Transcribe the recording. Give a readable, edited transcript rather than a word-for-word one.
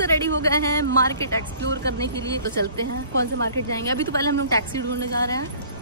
Ready हो गए हैं मार्केट एक्सप्लोर करने के लिए, तो चलते हैं। कौन से मार्केट जाएंगे अभी? तो पहले हम लोग टैक्सी ढूंढने जा रहे हैं।